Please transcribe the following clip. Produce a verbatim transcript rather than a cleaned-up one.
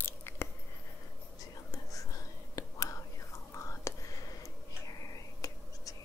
See on this side. Wow, you have a lot here. I can see.